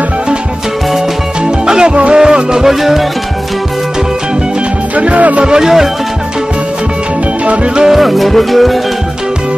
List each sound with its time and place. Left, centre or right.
0.9 s music: centre
4.9 s music: right
5.4 s music: centre
7.4 s music: centre
7.9 s music: centre